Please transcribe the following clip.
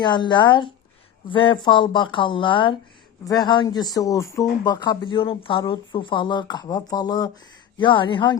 Diyenler ve fal bakanlar ve hangisi olsun bakabiliyorum. Tarot, su falı, kahve falı, yani hangi.